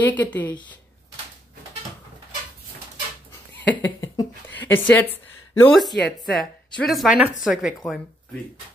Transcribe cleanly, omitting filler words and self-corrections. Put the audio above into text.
Bewege dich. Ist jetzt. Los jetzt. Ich will das Weihnachtszeug wegräumen. Wie?